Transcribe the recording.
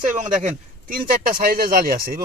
এবং দেখেন 3-4টা সাইজের জালি আছে। এবং